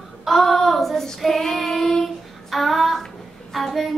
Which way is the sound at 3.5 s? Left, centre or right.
Centre.